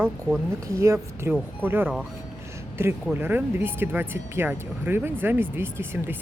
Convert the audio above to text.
Балконник є в трьох кольорах. Три кольори, 225 гривень замість 270.